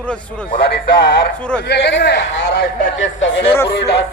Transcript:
मुलांनी सर, महाराष्ट्राचे सगळे पुरुष.